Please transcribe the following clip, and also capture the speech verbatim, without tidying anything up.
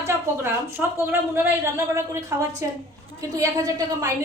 যা প্রোগ্রাম, সব প্রোগ্রাম ওনারাই রান্না বান্না করে খাওয়াচ্ছেন, কিন্তু এক হাজার টাকা মাইনে।